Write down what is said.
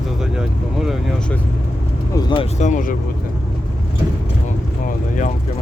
Це за дядько? Може, в нього щось, ну, знаєш, все може бути. О, да, ямки.